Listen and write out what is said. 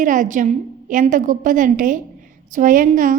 రాజ్యం ఎంత గొప్పదంటే స్వయంగా.